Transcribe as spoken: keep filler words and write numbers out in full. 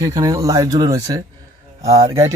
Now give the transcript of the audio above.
এখানে লাইট জ্বলে রয়েছে। আর গাড়িটি।